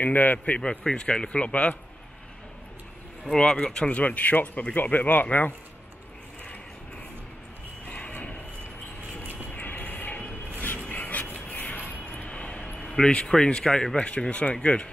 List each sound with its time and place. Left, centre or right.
0.0 s speech: left
0.6 s speech: centre
3.3 s speech: centre; by 5.5 s left
7.9 s a sound: left
9.2 s vehicle: right
9.5 s vehicle: left
10.9 s a sound: left
12.8 s speech: centre